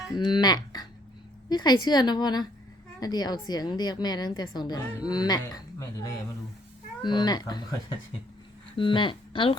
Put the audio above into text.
แม่ นี่ใครเชื่อนะพ่อนะ นาเดียออกเสียงเรียกแม่ตั้งแต่2 เดือนแม่ แม่หรือแม่ไม่รู้ แม่ คำไม่ค่อยชัดเจน แม่เอาลูก